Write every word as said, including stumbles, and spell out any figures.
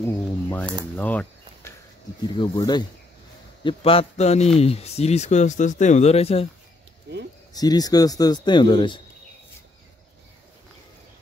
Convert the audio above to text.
Oh my lord, तितिरको boat है। यो पात त अनि सिरिसको जस्तो जस्तै हुँदो रहेछ, सिरिसको जस्तो जस्तै हुँदो रहेछ।